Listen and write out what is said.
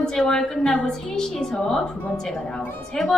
번째 월 끝나고 셋이서 두 번째가 나오고 세